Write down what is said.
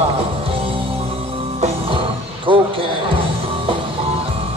Cocaine.